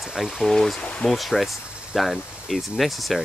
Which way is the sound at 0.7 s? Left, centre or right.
Left.